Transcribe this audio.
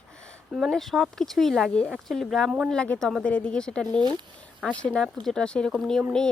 মানে সব কিছুই লাগে। অ্যাকচুয়ালি ব্রাহ্মণ লাগে, তো আমাদের এদিকে সেটা নেই, আসে না, পুজোটা সেরকম নিয়ম নেই।